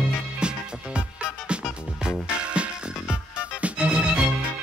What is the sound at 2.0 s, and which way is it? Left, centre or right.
Music, right.